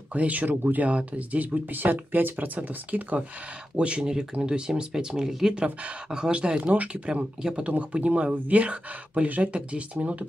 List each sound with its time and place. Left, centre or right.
0.1 s speech: right
3.7 s speech: right
5.6 s speech: right
6.0 s speech: centre
7.7 s speech: right